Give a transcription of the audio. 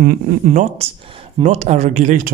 Not a regulator.